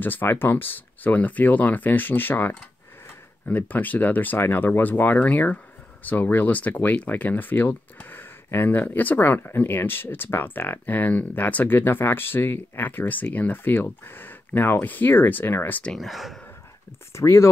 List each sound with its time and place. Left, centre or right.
0.0 s speech: left
15.8 s speech: centre
17.1 s speech: left